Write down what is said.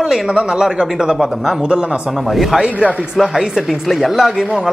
என்னதான் நல்லா இருக்கு அப்படின்றத பார்த்தோம்னா முதல்ல நான் சொன்ன மாதிரி ஹை கிராபிக்ஸ்ல ஹை செட்டிங்ஸ்ல எல்லா கேமும்.